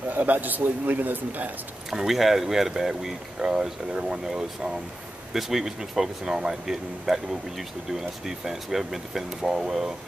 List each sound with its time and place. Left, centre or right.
0.1 s a man's voice: right
1.9 s speech: centre